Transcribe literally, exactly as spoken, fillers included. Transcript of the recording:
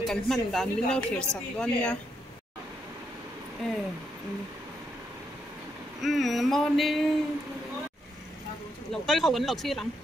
Kan hman dan min lo thlir sak dawn nia. Eh, mm, morning. Lo kal ho an lo thlir ang.